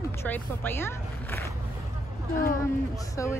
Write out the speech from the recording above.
Dried papaya. So.